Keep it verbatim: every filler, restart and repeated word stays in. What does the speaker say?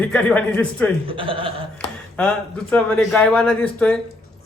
भिकारीवाणी दिसतोय. हा, दुसरा म्हणे गायवाना दिसतोय.